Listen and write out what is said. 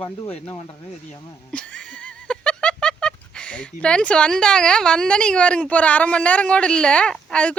வந்து என்ன பண்றதுன்னு தெரியாம. ஃப்ரெண்ட்ஸ் வந்தாங்க. வந்தா நீங்கள் பாருங்க, இப்போ ஒரு அரை மணி நேரம் கூட இல்லை, அதுக்கு.